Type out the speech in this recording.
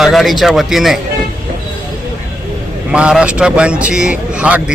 आघाडीच्या वतीने महाराष्ट्र बंदची हाक.